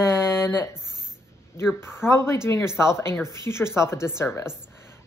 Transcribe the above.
Then you're probably doing yourself and your future self a disservice.